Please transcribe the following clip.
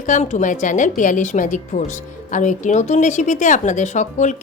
Welcome to my channel Piyali's Magic Foods. আরও একটি নতুন রেসিপিতে আপনাদের সকলকে।